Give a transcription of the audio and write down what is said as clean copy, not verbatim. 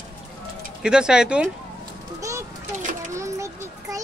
किधर से आए तुम?